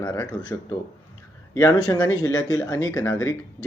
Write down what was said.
ठरू शकतो. या अनुषंगाने जिल्ह्यातील अनेक नागरिक.